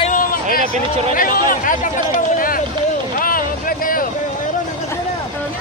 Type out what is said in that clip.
Ayun na, pinicture na lang. Angkas ka muna. Oo, mag-vlog kayo. Aaron, angkas mo na.